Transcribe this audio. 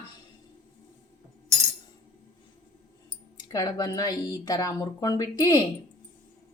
ಕಡಬನ್ನು ಈ ಥರ ಮುರ್ಕೊಂಡ್ಬಿಟ್ಟು.